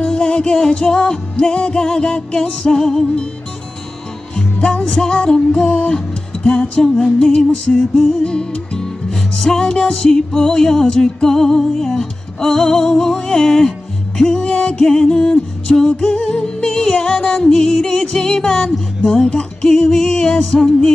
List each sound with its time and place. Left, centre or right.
0.0 s music: left
4.9 s music: left
7.7 s music: centre
8.1 s music: left